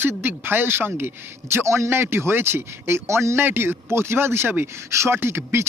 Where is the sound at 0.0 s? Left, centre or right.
Right.